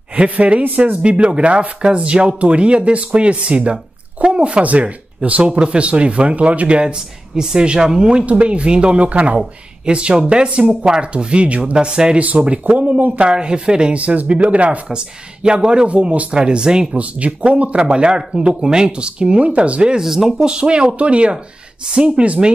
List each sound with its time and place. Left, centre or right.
0.1 s speech: right
0.7 s speech: right
1.0 s speech: right
12.2 s speech: right
13.3 s speech: right
13.9 s speech: right
16.9 s speech: right
20.0 s speech: centre
20.3 s speech: right